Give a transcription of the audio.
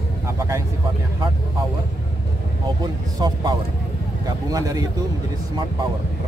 Apakah yang sifatnya hard power maupun soft power. Gabungan dari itu menjadi smart power.